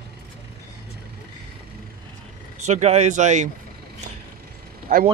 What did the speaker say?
So guys, I